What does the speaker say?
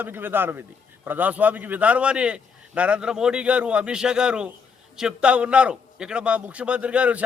విధానం ఇది. ప్రజాస్వామిక విధానం అని నరేంద్ర మోడీ గారు, అమిత్ షా గారు చెప్తా ఉన్నారు. ఇక్కడ మా ముఖ్యమంత్రి గారు.